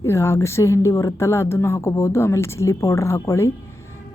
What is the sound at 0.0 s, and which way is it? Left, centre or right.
Speech, left.